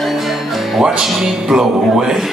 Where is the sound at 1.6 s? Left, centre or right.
Centre.